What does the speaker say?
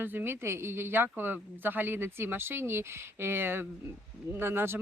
Розуміти, і як взагалі на цій машині нажимати.